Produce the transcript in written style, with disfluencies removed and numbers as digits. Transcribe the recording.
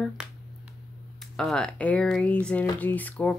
Aries energy, Scorpio.